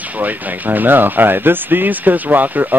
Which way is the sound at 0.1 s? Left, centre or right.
Right.